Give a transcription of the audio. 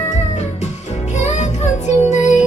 แค่คนที่ไม่